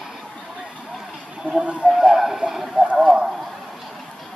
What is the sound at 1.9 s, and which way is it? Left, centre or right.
Speech, centre.